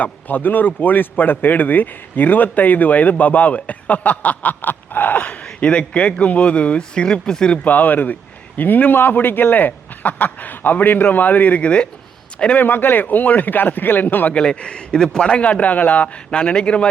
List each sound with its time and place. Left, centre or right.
0.0 s speech: left; by 7.6 s centre
7.6 s speech: left
12.5 s speech: left
14.3 s speech: left